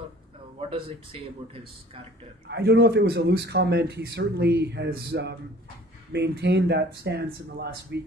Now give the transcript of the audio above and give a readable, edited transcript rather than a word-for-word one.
Or what does it say about his character? I don't know if it was a loose comment. He certainly has maintained that stance in the last week.